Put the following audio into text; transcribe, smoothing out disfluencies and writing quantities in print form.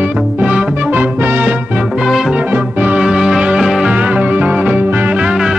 (no speech)